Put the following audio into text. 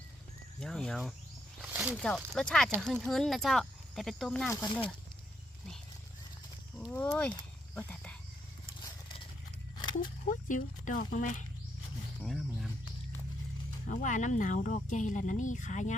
ยาวๆ นี่เจ้า รสชาติจะหืนๆ นะเจ้า แต่ไปต้มน้ำก่อนเด้อ นี่ โอ้ย โอ้ย ตายตาย โอ้โห จิ๋ว ดอกมันไหม งามงาม เอาว่าน้ำหนาวดอกใหญ่แล้วนะนี่ ขาย